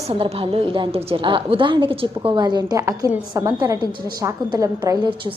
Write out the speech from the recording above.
సందర్భాల్లో ఇలాంటివి జరిగాయి. ఉదాహరణకి చెప్పుకోవాలి అంటే అఖిల్ సమంత నటించిన శాకుంతలం ట్రైలర్ చూసి.